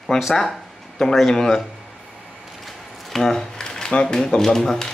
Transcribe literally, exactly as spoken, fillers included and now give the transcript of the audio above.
Quan sát trong đây nha mọi người. À, nó cũng tùm lum ha.